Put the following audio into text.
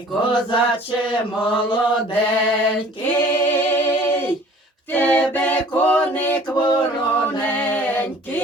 Козаче молоденький, в тебе коник вороненький.